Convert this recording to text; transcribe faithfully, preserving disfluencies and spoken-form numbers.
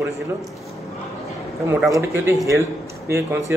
করেছিল। তো মোটামুটি যদি হেলথ নিয়ে কনসিয়াস।